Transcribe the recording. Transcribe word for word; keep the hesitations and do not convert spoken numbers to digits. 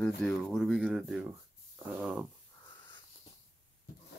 Do? What are we gonna do? Um.